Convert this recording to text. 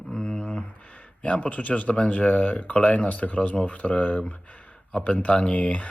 Miałem poczucie, że to będzie kolejna z tych rozmów, które opętani